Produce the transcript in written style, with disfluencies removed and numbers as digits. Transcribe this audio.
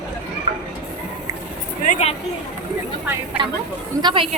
ఇంకా పైకి.